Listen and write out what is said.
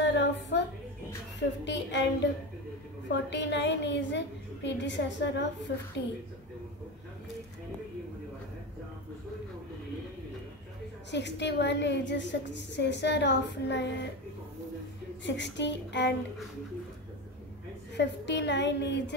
Of 50 and 49 is predecessor of 50. 61 is successor of 60 and 59 is